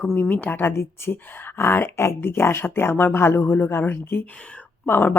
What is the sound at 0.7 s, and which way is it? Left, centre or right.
Speech, left.